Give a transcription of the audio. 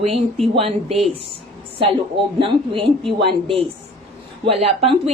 21 days. Sa loob ng 21 days. Wala pang